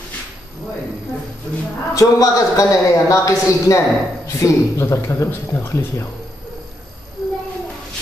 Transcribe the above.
ثم كتبقى لنا هنايا ناقص 2 في جذر 3 أس 2 خليتيها.